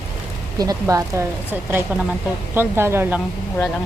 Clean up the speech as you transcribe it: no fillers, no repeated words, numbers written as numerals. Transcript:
Peanut butter. So, try ko naman to. $12 lang. Mura lang.